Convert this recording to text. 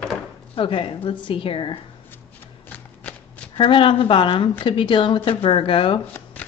Okay, let's see here. Hermit on the bottom, could be dealing with a Virgo.